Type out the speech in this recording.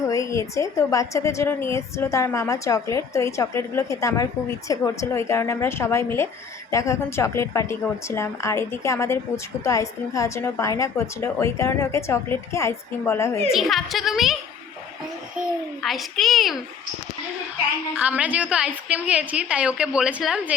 হয়ে গিয়েছে। তো বাচ্চাদের জন্য নিয়ে এসেছিলো তার মামা চকলেট। তো এই চকলেটগুলো খেতে আমার খুব ইচ্ছে করছিলো, ওই কারণে আমরা সবাই মিলে দেখো এখন চকলেট পার্টি করছিলাম। আর এদিকে আমাদের পুচকু তো আইসক্রিম খাওয়ার জন্য বায়না করছিলো, ওই কারণে ওকে চকলেটকে আইসক্রিম বলা হয়েছে। কি খাচ্ছ তুমি? Ice cream. আমরা যেহেতু আইসক্রিম খেয়েছি তাই ওকে বলেছিলাম যে।